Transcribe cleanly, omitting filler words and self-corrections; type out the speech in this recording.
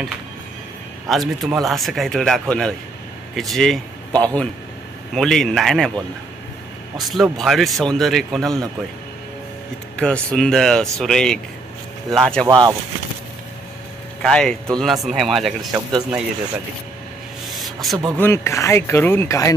आज मी तुम्हाला असं काहीतरी दाखवणार आहे की जे पाहून मुली नाही नाही बोलणार. असलं भारी सौंदर्य कोणाला नकोय. इतकं सुंदर, सुरेख, लाजवाब, काय तुलनाच नाही, माझ्याकडे शब्दच नाही आहे त्यासाठी. असं बघून काय करून काय.